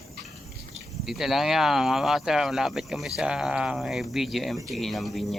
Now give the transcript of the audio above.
Dito lang yan mga master, malapit kami sa may BJMP ng Biñan.